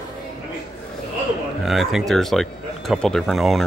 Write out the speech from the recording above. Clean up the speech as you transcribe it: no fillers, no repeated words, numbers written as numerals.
I think there's like a couple different owners.